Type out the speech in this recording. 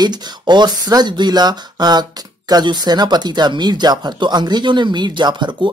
और सिराजुद्दौला का जो सेनापति था मीर जाफर, तो अंग्रेजों ने मीर जाफर को